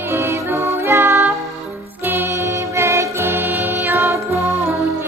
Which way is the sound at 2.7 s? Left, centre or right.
Right.